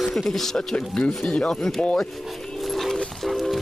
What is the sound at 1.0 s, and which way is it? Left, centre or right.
Speech, left.